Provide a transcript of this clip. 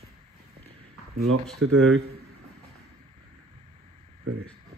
Lots to do, but it's